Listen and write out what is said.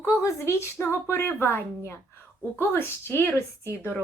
У кого з вічного поривання, у кого щирості до.